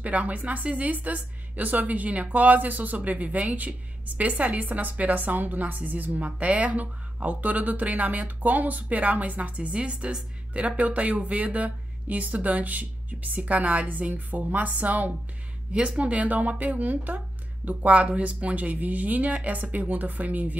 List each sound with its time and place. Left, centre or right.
0.0 s a woman's voice: right